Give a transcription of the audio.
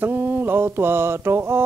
Xeev laus tuaj rau